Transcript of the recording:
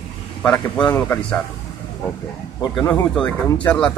Para que puedan localizarlo. Okay. Porque no es justo de que un charlatán